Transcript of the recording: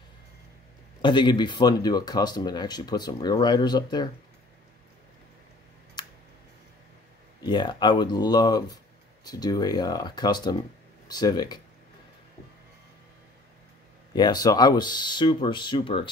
I think it'd be fun to do a custom and actually put some real riders up there. Yeah, I would love to do a custom Civic. Yeah, so I was super, super